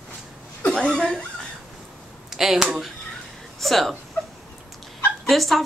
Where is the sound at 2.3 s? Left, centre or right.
Centre.